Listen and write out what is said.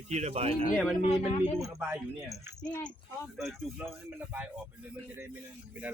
ที่ระบายน้ำ เนี่ยมันมีรูระบายอยู่เนี่ย นี่ไง เออจุบแล้วให้มันระบายออกไปเลยมันจะได้ไม่นั่นเวลา